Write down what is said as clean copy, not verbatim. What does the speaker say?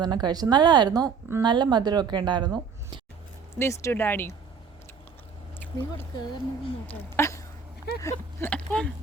തന്നെ കഴിച്ചു. നല്ലതായിരുന്നു, നല്ല മധുരമൊക്കെ ഉണ്ടായിരുന്നു. This to daddy. നീ കൊടുക്കുക.